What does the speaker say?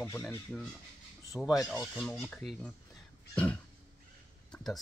Komponenten so weit autonom kriegen, dass